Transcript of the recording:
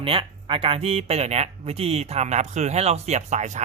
เนี้ยอาการที่เป็นแบบเนี้ยวิธีทำนะครับคือให้เราเสียบสายชาร์จ